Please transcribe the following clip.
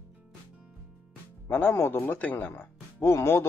Mana modulli tenglama. Bu modul.